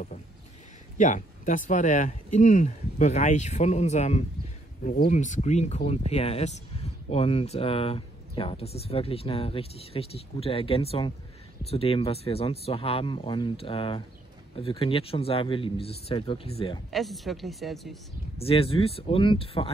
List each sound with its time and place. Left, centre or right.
0.9 s speech: left
16.9 s a woman's voice: centre
18.4 s speech: left